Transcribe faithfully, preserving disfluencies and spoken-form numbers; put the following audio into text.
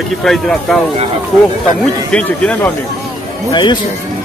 Aqui para hidratar o corpo, tá muito quente aqui, né, meu amigo? Muito é isso? Quente.